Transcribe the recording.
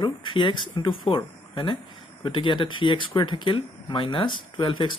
3x into 4, হয়নে? গতিকে ইয়াতে 3x square থাকিল, মাইনাছ 12x।